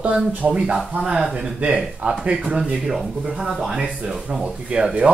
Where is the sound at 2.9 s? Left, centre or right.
Centre.